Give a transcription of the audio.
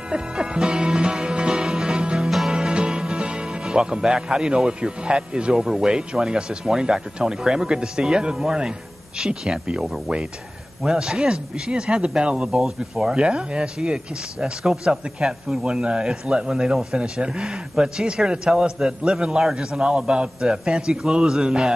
Welcome back. How do you know if your pet is overweight? Joining us this morning, Dr. Tony Kramer. Good to see you. Good morning. She can't be overweight. Well, she has had the Battle of the Bowls before. Yeah? Yeah, she scopes out the cat food when when they don't finish it. But she's here to tell us that living large isn't all about fancy clothes and